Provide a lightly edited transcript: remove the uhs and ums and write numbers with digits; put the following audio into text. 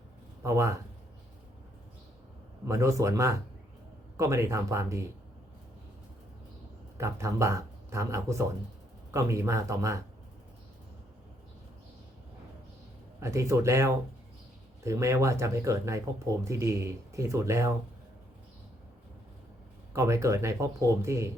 เพราะว่า มนุษย์ส่วนมากก็ไม่ได้ทำความดี กับทำบาปทำอกุศลก็มีมากต่อมาก ที่สุดแล้ว ถึงแม้ว่าจะไปเกิดในภพภูมิที่ดีที่สุดแล้ว ก็ไปเกิดในภพภูมิที่